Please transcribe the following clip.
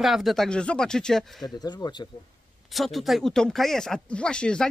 Naprawdę, także zobaczycie. Wtedy też było ciepło. Co tutaj u Tomka jest. A właśnie, zanim